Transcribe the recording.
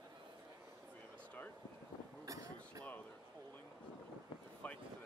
We have a start. They're moving too slow. They're holding. They're fighting for